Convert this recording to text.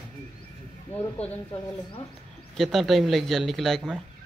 मोरो को जन चढ़ल। हाँ। कितना टाइम लग जाए निकलाए में?